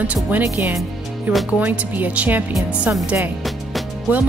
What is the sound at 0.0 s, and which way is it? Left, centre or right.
Speech, right.